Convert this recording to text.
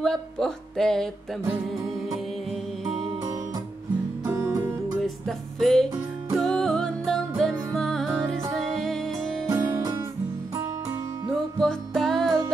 A porta é também. Tudo está feito, não demores, vem. No portal.